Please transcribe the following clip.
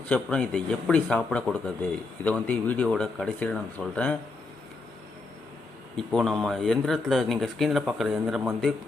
அப்புறம் இதை எப்படி சாப்பிட கொடுக்குறது, இதை வந்து வீடியோவோட கடைசியில் நான் சொல்கிறேன். இப்போது நம்ம எந்திரத்தில் நீங்கள் ஸ்க்ரீனில் பார்க்குற எந்திரம் வந்து